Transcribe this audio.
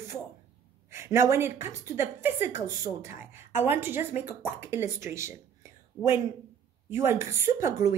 Form. Now, when it comes to the physical soul tie, I want to just make a quick illustration. When you are super gluing